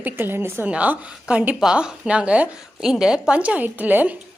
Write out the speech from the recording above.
நிரூபிக்கலைன்னு சொன்னால் கண்டிப்பாக நாங்கள் இந்த பஞ்சாயத்தில்.